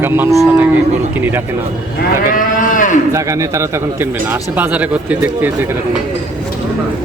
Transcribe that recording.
মানুষ অনেকে গরু কিনে রাখে না, জায়গা নেই, তারা তখন কিনবে না, আসে বাজারে ঘুরতে দেখতে দেখে এরকম।